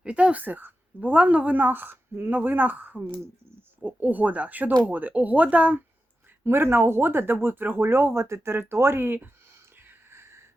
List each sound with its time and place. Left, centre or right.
0.0 s speech: centre
6.4 s speech: right
10.1 s a sound: right